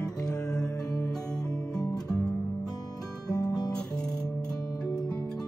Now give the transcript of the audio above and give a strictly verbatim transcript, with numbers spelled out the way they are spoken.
Kind.